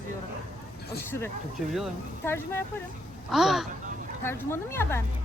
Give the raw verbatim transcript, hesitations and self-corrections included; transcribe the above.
Aşırı. Türkçe biliyorlar mı? Tercüme yaparım. Aa, Tercümanım ya ben.